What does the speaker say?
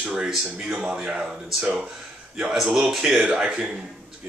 The race and meet them on the island. And so, as a little kid, I can